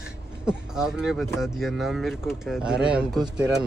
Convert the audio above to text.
आपने बता दिया नाम, मेरे को क्या। अरे अंकुश तेरा।